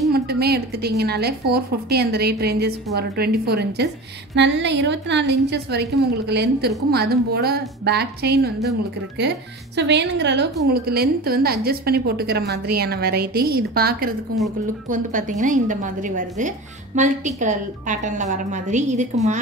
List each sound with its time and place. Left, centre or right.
0.1 s a woman's voice: right
9.8 s a woman's voice: right